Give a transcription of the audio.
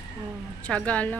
Oh, tiyaga lang.